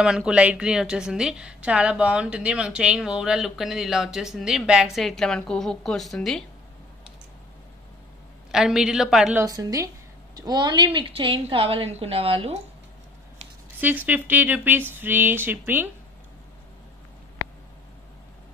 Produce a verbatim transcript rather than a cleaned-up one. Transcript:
మనకు light green వచ్చేసింది, చాలా బాగుంటుంది. మనకు chain overall look అనేది ఇలా వచ్చేసింది. బ్యాక్ సైడ్ ఇట్లా మనకు హుక్ వస్తుంది అండ్ మిడిల్లో పర్ల్ వస్తుంది. ఓన్లీ మీకు చైన్ కావాలనుకున్న వాళ్ళు six fifty rupees free shipping.